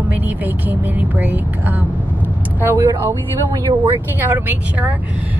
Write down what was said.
Mini vacay, mini break. We would always, even when you're working, I would make sure.